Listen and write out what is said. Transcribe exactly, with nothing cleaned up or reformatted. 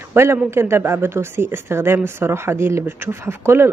ولا ممكن تبقى بتسيء استخدام الصراحة دي اللي بتشوفها في كل.